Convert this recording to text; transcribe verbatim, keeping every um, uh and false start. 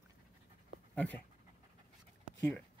Okay. Keep it.